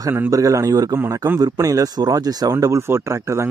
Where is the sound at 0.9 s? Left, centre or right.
Right.